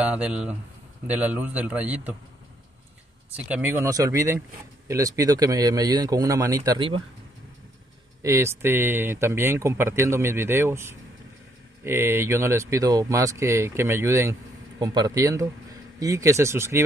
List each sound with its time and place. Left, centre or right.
0.0 s speech: centre
3.4 s speech: centre
8.2 s speech: centre